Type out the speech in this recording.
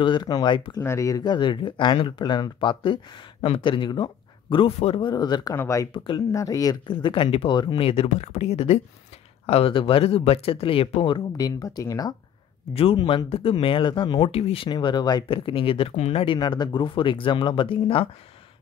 வருவதற்கான வாய்ப்புகள் நிறைய இருக்குது. அது ஆனுவல் பிளானர் பார்த்து நம்ம தெரிஞ்சுக்கணும். குரூப் 4 வருவதற்கான வாய்ப்புகள் நிறைய இருக்கிறது, கண்டிப்பாக வரும்னு எதிர்பார்க்கப்படுகிறது. அது வருது பட்சத்தில் எப்போ வரும் அப்படின்னு பார்த்தீங்கன்னா ஜூன் மந்த்துக்கு மேலே தான் நோட்டிஃபிகேஷனே வர வாய்ப்பு இருக்குது. நீங்கள் இதற்கு முன்னாடி நடந்த குரூப் 4 எக்ஸாம்லாம் பார்த்தீங்கன்னா